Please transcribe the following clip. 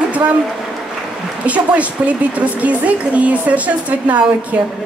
Вам еще больше полюбить русский язык и совершенствовать навыки.